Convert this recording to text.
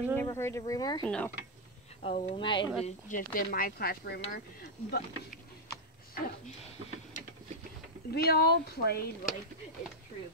You never heard the rumor? No. Oh, well, that has just been my class rumor. But so, we all played like it's true.